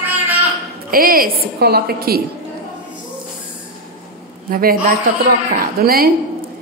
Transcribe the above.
Esse, coloca aqui. Na verdade, tá trocado, né?